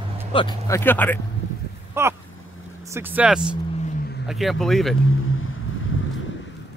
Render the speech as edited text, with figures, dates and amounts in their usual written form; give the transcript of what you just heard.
Look, I got it. Oh, success. I can't believe it.